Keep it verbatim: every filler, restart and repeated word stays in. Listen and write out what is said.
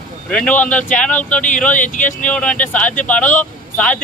రెండు వందల ఛానల్ తోటి ఈరోజు ఎడ్యుకేషన్ ఇవ్వడం అంటే సాధ్యపడదు, సాధ్య.